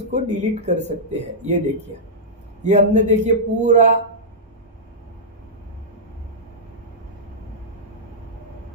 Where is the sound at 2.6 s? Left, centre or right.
Centre.